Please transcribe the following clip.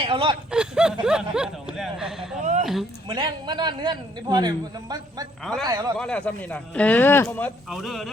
เอารถ มื้อแลงมานอนเฮือนนี่พอเดี๋ยวมา เอาละ พอแล้วซ้ำนี่นะ เออ บ่หมด เอาเด้อเด้